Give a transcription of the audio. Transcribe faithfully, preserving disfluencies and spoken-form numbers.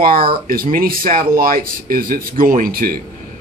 As many satellites as it's going to.